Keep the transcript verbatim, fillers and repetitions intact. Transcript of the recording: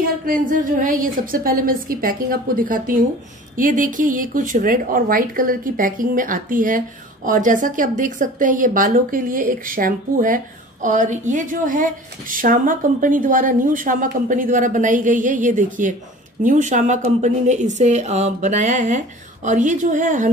Hair cleanser जो है ये सबसे पहले मैं इसकी पैकिंग आपको दिखाती हूँ। ये देखिए, ये कुछ रेड और वाइट कलर की पैकिंग में आती है और जैसा कि आप देख सकते हैं ये बालों के लिए एक शैम्पू है और ये जो है शामा कंपनी द्वारा, न्यू शामा कंपनी द्वारा बनाई गई है। ये देखिए, न्यू शामा कंपनी ने इसे बनाया है और ये जो है।